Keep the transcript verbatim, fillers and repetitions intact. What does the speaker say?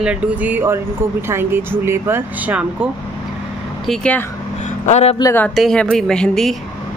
लड्डू जी, और इनको बिठाएंगे झूले पर शाम को, ठीक है। और अब लगाते हैं भाई मेहंदी।